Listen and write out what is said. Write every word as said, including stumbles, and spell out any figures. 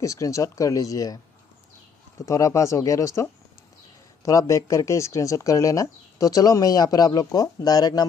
Screenshot कर लीजिए। तो थोड़ा पास हो गया दोस्तों, थोड़ा बैक करके स्क्रीनशॉट कर लेना। तो चलो मैं यहाँ पर आप लोग को डायरेक्ट नंबर।